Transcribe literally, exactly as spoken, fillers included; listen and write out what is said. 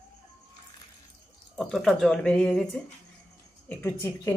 কতটা জল বেরিয়ে গেছে, একটু চিপকে।